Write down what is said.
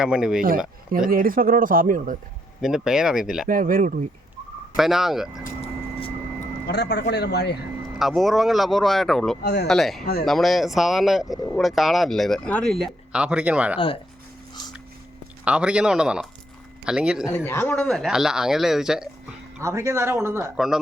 വേണ്ടി ഉപയോഗിക്കുന്ന. ഞങ്ങൾ ലേഡീസ് മക്കളോട് സാമ്യമുണ്ട്. ഇതിന്റെ പേരറിയത്തില്ല. പേര് വിട്ടുപോയി. പെനാങ്. വളരെ പഴക്കമുള്ള വാഴയാണ്. അപൂർവങ്ങളിൽ അപൂർവമായിട്ടേ ഉള്ളൂ. അതെ. അല്ലേ? അതെ. നമ്മുടെ സാധാരണ ഇവിടെ കാണാറില്ല ഇത്. നാട്ടിലില്ല. ആഫ്രിക്കൻ വാഴ. അതെ. ആഫ്രിക്കയിൽ നിന്ന് കൊണ്ടുവന്നാണോ അല്ലെങ്കിൽ? അല്ല, ഞാൻ കൊണ്ടുവന്നതല്ല. അല്ല, അങ്ങനെയല്ലേ ചോദിച്ചേ. ആഫ്രിക്കയിൽ നിന്ന് ആരാ കൊണ്ടുവന്നതാ? കൊണ്ടുവന്ന.